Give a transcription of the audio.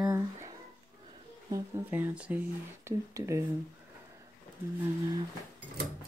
Nothing fancy. Do do do.